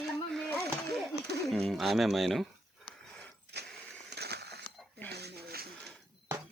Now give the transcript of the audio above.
ఆమె మైను.